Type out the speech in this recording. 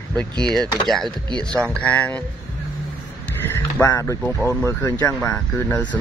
ដូចជាកញ្ចៅតាគៀកសងខាង បាទដូចបងប្អូនមើលឃើញអញ្ចឹងបាទគឺនៅ។